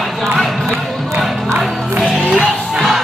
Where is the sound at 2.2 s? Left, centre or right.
Left.